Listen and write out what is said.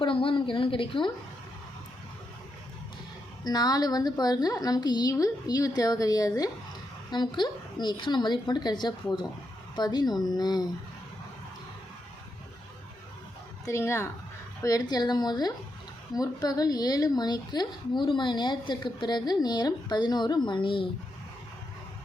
போடும்போது நமக்கு என்னென்னு கிடைக்கும்? 4 வந்து பாருங்கள், நமக்கு ஈவு தேவை கிடையாது. நமக்கு எக்ஸோட மதிப்பு மட்டும் கிடைச்சா போதும். 11. சரிங்களா? இப்போ எடுத்து எழுதும் போது முற்பகல் 7 மணிக்கு 100 மணி நேரத்திற்கு பிறகு நேரம் 11 மணி.